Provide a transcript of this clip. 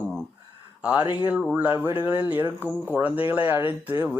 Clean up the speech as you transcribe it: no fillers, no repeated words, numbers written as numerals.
அருகில் உள்ள வீடுகளில் இருக்கும் குழந்தைகளை அழைத்து.